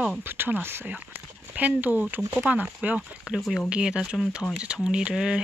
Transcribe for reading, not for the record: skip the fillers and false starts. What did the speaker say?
붙여놨어요. 펜도 좀 꼽아놨고요. 그리고 여기에다 좀 더 이제 정리를.